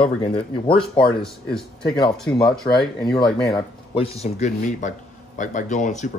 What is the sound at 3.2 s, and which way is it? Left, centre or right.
Speech, centre.